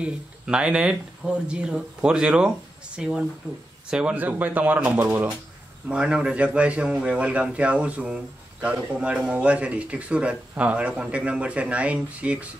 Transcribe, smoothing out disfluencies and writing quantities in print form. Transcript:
98 40 40 72. 72. ભાઈ, તમારો નંબર બોલો. મારું નામ રજકભાઈ છે. હું વેવલ ગામથી આવું છું. તાલુકો મારો મહુવા છે, ડિસ્ટ્રિક્ટ સુરત. મારો કોન્ટેક્ટ નંબર છે 96.